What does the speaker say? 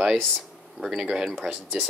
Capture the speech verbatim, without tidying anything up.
Device. We're gonna go ahead and press disable.